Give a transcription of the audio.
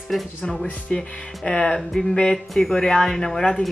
Ci sono questi bimbetti coreani innamorati che